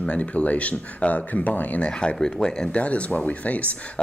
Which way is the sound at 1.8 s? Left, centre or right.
Centre.